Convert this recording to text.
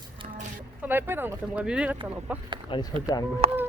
아, 나 예쁘게 나온 것 같아. 뭔가 밀리 같잖아, 오빠? 아니, 절대 안 그래.